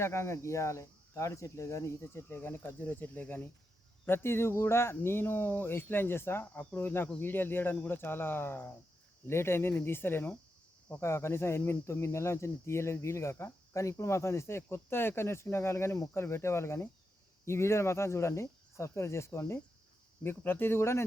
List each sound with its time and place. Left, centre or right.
0.0 s speech: left